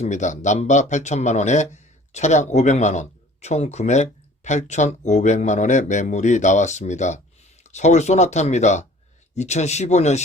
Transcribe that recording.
남바 8천만원에 차량 500만원, 총 금액 8,500만원의 매물이 나왔습니다. 서울 소나타입니다. 2015년.